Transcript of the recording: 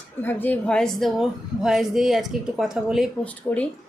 ভাবছি ভয়েস দেবো, ভয়েস দিয়েই আজকে একটু কথা বলেই পোস্ট করি।